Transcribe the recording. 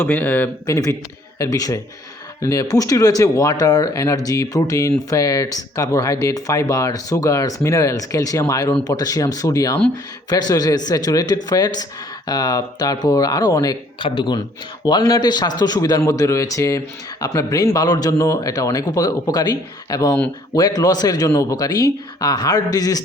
Benefit এর বিষয়ে। পুষ্টি রয়েছে water, energy, protein, fats, carbohydrate, fibre, sugars, minerals, calcium, iron, potassium, sodium, fats রয়েছে স্যাচুরেটেড ফ্যাটস, তারপর আরও অনেক খাদ্যগুণ। ওয়ালনাটের স্বাস্থ্য সুবিধার মধ্যে রয়েছে আপনার ব্রেন ভালোর জন্য এটা অনেক উপকারী এবং ওয়েট লসের জন্য উপকারী, হার্ট ডিজিজ।